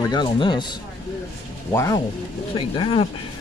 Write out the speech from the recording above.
I got on this. Wow, take that.